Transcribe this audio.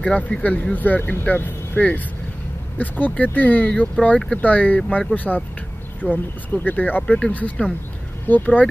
Graphical user interface इसको कहते हैं। जो प्रोवाइड करता है माइक्रोसॉफ्ट, जो हम उसको कहते हैं ऑपरेटिंग सिस्टम, वो प्रोवाइड।